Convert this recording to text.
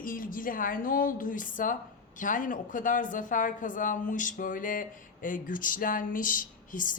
İlgili her ne olduysa kendini o kadar zafer kazanmış, böyle güçlenmiş.